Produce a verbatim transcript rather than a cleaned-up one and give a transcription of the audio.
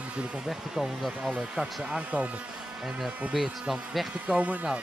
Natuurlijk om weg te komen omdat alle karts er aankomen. En uh, probeert dan weg te komen. Nou,